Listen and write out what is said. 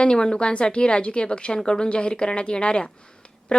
निवडणुकांसाठी राजकीय पक्षांकडून जाहीर करण्यात येणाऱ्या.